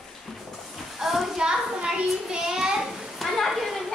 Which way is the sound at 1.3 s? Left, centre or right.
Centre.